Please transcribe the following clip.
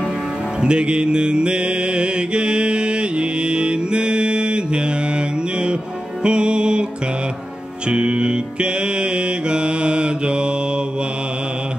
내게 있는 향유 호카 주께 가져와.